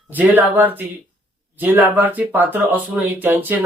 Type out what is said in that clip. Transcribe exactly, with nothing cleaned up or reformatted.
जे लाभार्थी जे लाभार्थी पात्र असूनही त्यांचे.